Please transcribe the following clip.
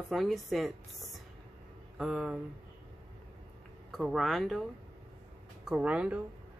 California Scents Corondo.